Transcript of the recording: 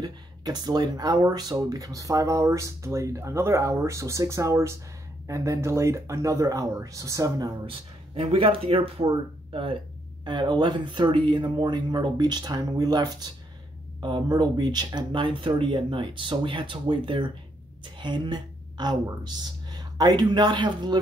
Gets delayed an hour, so it becomes 5 hours, delayed another hour, so 6 hours, and then delayed another hour, so 7 hours. And we got at the airport at 11:30 in the morning Myrtle Beach time, and we left Myrtle Beach at 9:30 at night. So we had to wait there 10 hours. I do not have the